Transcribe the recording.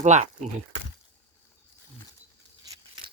ลาบ